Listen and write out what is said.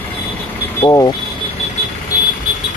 O.